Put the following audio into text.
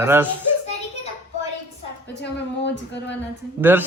સરસ. 21 તારીખે તો પરીક્ષા. પછી અમે મોજ કરવાના છે. દર્શન.